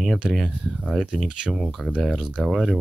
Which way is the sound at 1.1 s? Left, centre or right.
Centre.